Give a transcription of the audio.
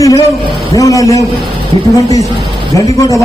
లేవు, దేవాలయాలు లేవు. ఇటువంటి గండికోట.